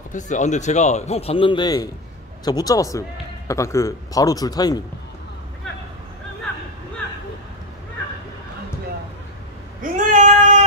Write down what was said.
패스. 아, 근데 제가 형 봤는데 제가 못 잡았어요. 약간 그 바로 줄 타이밍. 은우야!